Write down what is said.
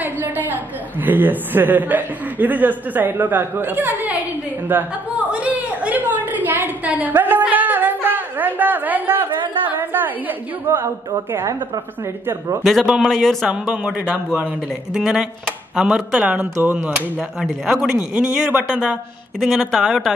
സൈഡിലോട്ടേക്ക് ആക്കുക. യെസ്, ഇത് ജസ്റ്റ് സൈഡിലോട്ട് ആക്കുക. എനിക്ക് നല്ലൊരു ഐഡിയ ഉണ്ട്. എന്താ? അപ്പൊ ഒരു മോണിറ്റർ ഞാൻ എടുത്താലോ? വേണ്ട വേണ്ട വേണ്ട വേണ്ട വേണ്ട വേണ്ട വേണ്ട, you go out. Okay, I am the professional editor, bro. അപ്പൊ നമ്മൾ ഈ ഒരു സംഭവം ഇങ്ങോട്ട് ഇടാൻ പോവാണ്. കണ്ടില്ലേ, ഇതിങ്ങനെ അമർത്തലാണെന്ന് തോന്നുന്നു, അറിയില്ല. കണ്ടില്ലേ, ആ കുടുങ്ങി. ഇനി ഈ ഒരു ബട്ടൺ എന്താ, ഇതിങ്ങനെ താഴോട്ട്.